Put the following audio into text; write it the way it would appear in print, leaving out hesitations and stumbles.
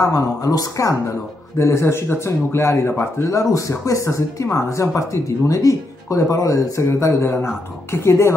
Allo scandalo delle esercitazioni nucleari da parte della Russia. Questa settimana siamo partiti lunedì con le parole del segretario della NATO che chiedeva